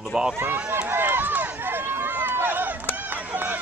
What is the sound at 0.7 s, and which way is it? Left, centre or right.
Run, right.